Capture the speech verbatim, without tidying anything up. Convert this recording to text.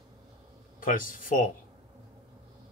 plus four.